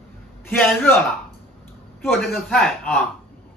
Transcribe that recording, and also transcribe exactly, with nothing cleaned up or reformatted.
天热了，做这个菜啊。